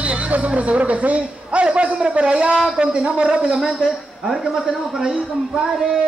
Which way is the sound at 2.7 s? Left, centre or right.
Right.